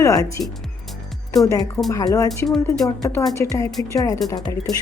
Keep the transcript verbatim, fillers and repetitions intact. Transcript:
আছি। তো দেখো, ভালো আছি বলতে জ্বরটা তো আছে, টাইফয়েড জ্বর এত তাড়াতাড়ি তো।